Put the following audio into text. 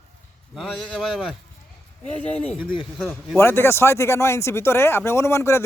না, এ ভাই, এ ভাই। এই যে নি। এদিকে সরো। ওখান থেকে 6 থেকে 9 ইঞ্চি ভিতরে আপনি অনুমান করে।